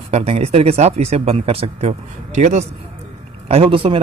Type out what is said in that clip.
कर देंगे। इस तरीके से आप इसे बंद कर सकते हो। ठीक है दोस्त, I hope दोस्तों मेरा।